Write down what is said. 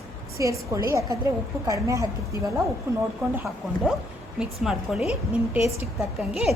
ಸೇರಿಸ್ಕೊಳ್ಳಿ, ಯಾಕಂದರೆ ಉಪ್ಪು ಕಡಿಮೆ ಹಾಕಿರ್ತೀವಲ್ಲ, ಉಪ್ಪು ನೋಡ್ಕೊಂಡು ಹಾಕ್ಕೊಂಡು ಮಿಕ್ಸ್ ಮಾಡ್ಕೊಳ್ಳಿ. ನಿಮ್ಮ ಟೇಸ್ಟಿಗೆ ತಕ್ಕಂಗೆ.